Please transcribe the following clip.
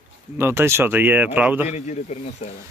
Ну та й що, то є правда? 2 неділі переносила.